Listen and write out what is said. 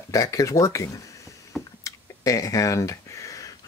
Deck is working. And